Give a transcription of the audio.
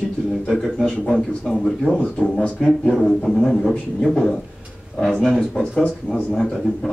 Так как наши банки в основном в регионах, то в Москве первого упоминания вообще не было, а знание с подсказкой нас знает 1%.